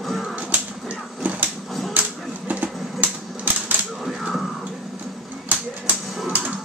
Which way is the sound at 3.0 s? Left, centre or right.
Right.